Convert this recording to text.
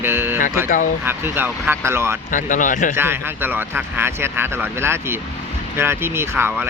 เดิม ฮักคือเก่า ฮักคือเก่าฮักตลอด ฮักตลอด ใช่ฮักตลอดทักหาแชทหาตลอดเวลาที่มีข่าวอะไร